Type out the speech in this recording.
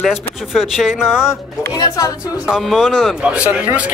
Lastbilchauffør tjener 31.000 om måneden. Så nu skal